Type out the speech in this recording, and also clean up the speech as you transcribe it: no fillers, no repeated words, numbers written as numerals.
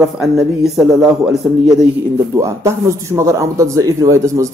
رفع النبي صلى الله عليه وسلم ليديه عند الدعاء۔ تَتھ منٛز تہِ چھُ مگر آمُت تَتھ ضعیف رِوایتَس منٛز۔